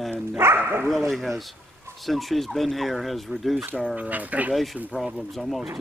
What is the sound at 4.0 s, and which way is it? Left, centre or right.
Speech, right.